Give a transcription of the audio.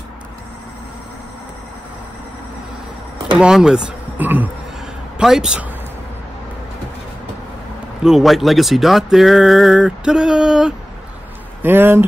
Along with pipes, little white legacy dot there, ta-da! And